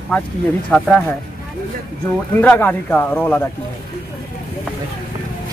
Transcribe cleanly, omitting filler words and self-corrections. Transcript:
5 की ये भी छात्रा है जो इंदिरा गांधी का रोल अदा की है।